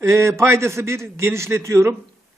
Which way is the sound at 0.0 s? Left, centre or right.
Right.